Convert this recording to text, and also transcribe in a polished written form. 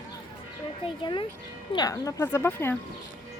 No to idziemy? Nie, na plac zabaw nie.